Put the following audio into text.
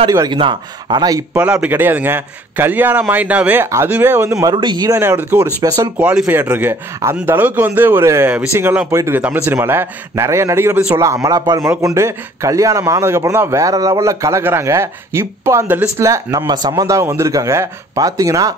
வரைக்கும் தான். ஆனால் இப்போல்லாம் அப்படி கிடையாதுங்க. கல்யாணம் ஆயிட்டாவே அதுவே வந்து மறுபடியும் ஹீரோயின் ஆகிறதுக்கு ஒரு ஸ்பெஷல் குவாலிஃபையர் இருக்கு. அந்த அளவுக்கு வந்து ஒரு விஷயங்கள்லாம் போயிட்டு இருக்கு தமிழ் சினிமாவில். நிறைய நடிகரை பற்றி சொல்லலாம். அமலாபால் முதற்கொண்டு கல்யாணம் ஆனதுக்கப்புறம் தான் வேற லெவலில் கலக்குறாங்க. இப்போ அந்த லிஸ்ட்டில் நம்ம சமந்தாவும் வந்திருக்காங்க. பார்த்தீங்கன்னா.